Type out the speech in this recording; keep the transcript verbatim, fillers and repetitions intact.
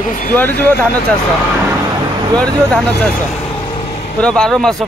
ଯୁଆଡ଼େ ଯିବ ଧାନ ଚାଷ, ଯୁଆଡ଼େ ଯିବ ଧାନ ଚାଷ, ପୁରା ବାର ମାସ।